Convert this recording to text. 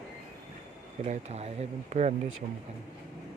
ก็เลยถ่ายให้เพื่อนๆได้ชมกัน